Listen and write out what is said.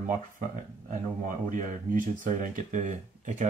Microphone and all my audio muted so you don't get the echo.